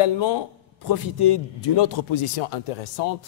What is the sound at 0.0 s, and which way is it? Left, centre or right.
A man's voice, left.